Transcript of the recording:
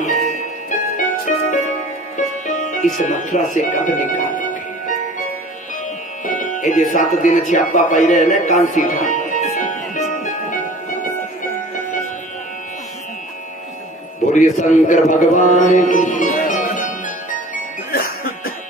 इस मथुरा से कब निकालोगे? ये जे 7 दिन छापा पाई रहे ना कांसी था। बोलिए शंकर भगवान की।